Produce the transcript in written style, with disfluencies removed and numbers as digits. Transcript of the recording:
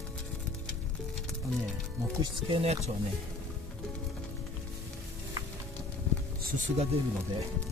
ね、木質系のやつはね、すすが出るので。